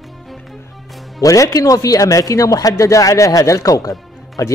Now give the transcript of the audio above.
ولكن وفي أماكن محددة على هذا الكوكب. قد.